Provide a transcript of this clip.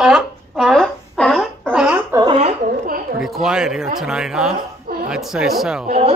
Pretty quiet here tonight, huh? I'd say so.